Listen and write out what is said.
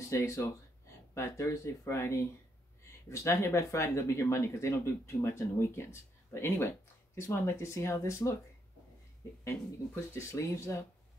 So by Thursday, Friday, if it's not here by Friday, they'll be here Monday because they don't do too much on the weekends. But anyway, just want to let you see how this look. And you can push the sleeves up.